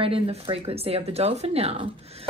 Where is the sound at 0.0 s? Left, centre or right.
Right.